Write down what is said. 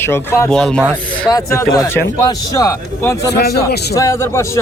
দর্শক, বোয়াল মাছ দেখতে পাচ্ছেন। 500, 5500, 6500।